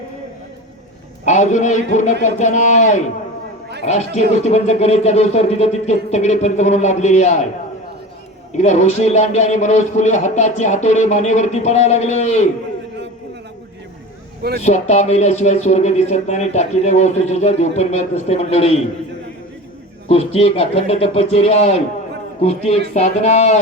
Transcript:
अजूनही पूर्ण कब्जा नाही. राष्ट्रीय कुस्ती पंच गणेश जाधव सर तिथं तितके तगडे पंच म्हणून लाभलेले आहे. एकदा रोशी लांडे आणि मनोज फुले हाताचे हातोडे मानेवरती पडायला लागले. स्वतः मेल्याशिवाय स्वर्ग दिसत नाही आणि टाकीच्या वस्तूच्या देव पण मिळत नसते. मंडळी, कुस्ती एक अखंड तपश्चर्या आहे, कुस्ती एक साधना आहे.